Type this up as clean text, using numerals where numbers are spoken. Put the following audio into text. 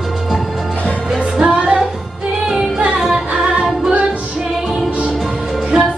There's not a thing that I would change, 'cause